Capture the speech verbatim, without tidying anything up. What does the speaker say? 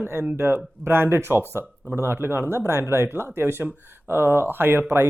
And branded shops, നമ്മുടെ നാട്ടിൽ കാണുന്ന ബ്രാൻഡഡ് ആയിട്ടുള്ള അത്യാവശ്യം ഹയർ പ്രൈസ്.